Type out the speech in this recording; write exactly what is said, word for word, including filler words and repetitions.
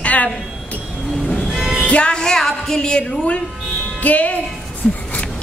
क्या है आपके लिए रूल के।